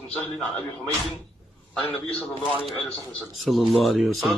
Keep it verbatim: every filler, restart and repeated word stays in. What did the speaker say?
سهل عن أبي حميد عن النبي صلى الله عليه وآله وصحبه وسلم. صلى الله عليه وسلم.